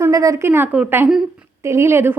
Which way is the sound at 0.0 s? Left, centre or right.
Right.